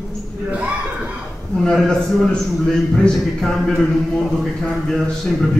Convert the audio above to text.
Una relazione sulle imprese che cambiano in un mondo che cambia sempre più.